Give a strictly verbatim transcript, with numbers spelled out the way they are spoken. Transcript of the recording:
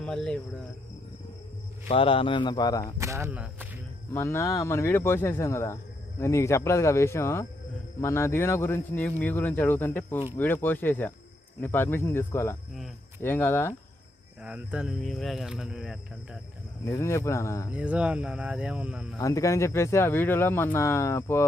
మళ్ళీ ఇప్పుడు పారా ఆనందం పారా. దాన్న. మొన్న మన వీడియో పోస్ట్ చేసాం కదా, నేను నీకు చెప్పలేదు కదా విషయం. మన దీవెన గురించి నీకు మీ గురించి అడుగుతుంటే పో- వీడియో పోస్ట్ చేసా, నీ పర్మిషన్ తీసుకోవాలా? ఏం కదా? అంతా మేమే కన్నా, నువ్వు ఎట్టంటే అట్టనా. నిజం చెప్పు నాన్న. నిజం అన్న, నాదేముందన్న. అందుకని చెప్పేసి ఆ వీడియోలో మొన్న పో.